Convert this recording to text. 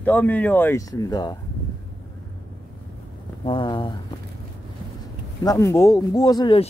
떠밀려와 있습니다. 아, 난 무엇을 열심히.